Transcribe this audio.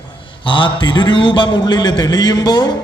ആ തിരുരൂപമുള്ളിൽ തെളിയുമ്പോ.